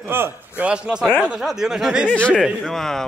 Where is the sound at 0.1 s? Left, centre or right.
Right.